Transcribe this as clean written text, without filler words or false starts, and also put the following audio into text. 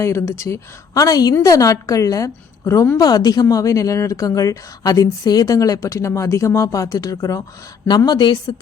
இருந்துச்சு. ஆனால் இந்த நாட்களில் ரொம்ப அதிகமாகவே நிலநடுக்கங்கள், அதன் சேதங்களை பற்றி நம்ம அதிகமாக பார்த்துட்டு இருக்கிறோம். நம்ம தேசத்தில்.